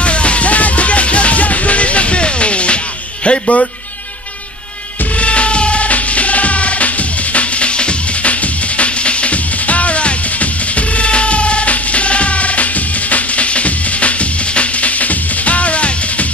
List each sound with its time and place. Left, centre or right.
0.0 s music: left
3.3 s a sound: left
5.2 s music: left